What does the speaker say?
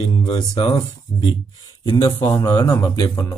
Inverse of B. இந்த ஃபார்முலாவை நம்ம அப்ளை பண்ணோம்.